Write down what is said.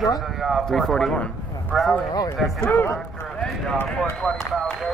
What? 3:41. Oh, yeah. It's too cold.